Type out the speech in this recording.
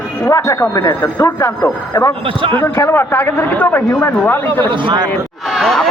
What a combination, দুর্দান্ত। এবং দুজন খেলোয়াড় তাদের কিন্তু হিউম্যান ওয়াল হিসেবে।